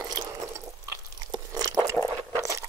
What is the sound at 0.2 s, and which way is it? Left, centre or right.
Drip, right.